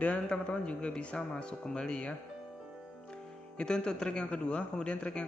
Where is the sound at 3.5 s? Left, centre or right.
Left.